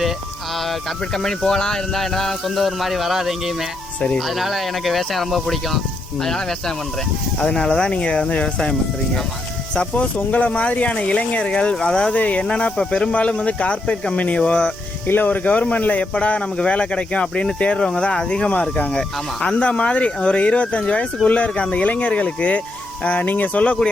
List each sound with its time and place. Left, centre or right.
0.7 s speech: centre
9.7 s speech: centre
12.1 s speech: left
15.0 s speech: left